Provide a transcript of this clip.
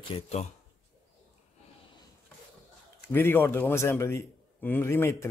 Vi ricordo come sempre di rimettere.